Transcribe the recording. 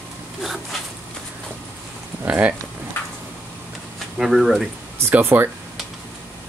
Alright. Whenever you're ready. Just go for it.